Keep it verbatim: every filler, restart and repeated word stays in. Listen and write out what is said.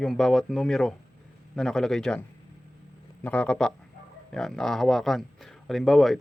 Yung bawat numero na nakalagay dyan. Nakakapa. Yan, nakahawakan. Halimbawa, ito.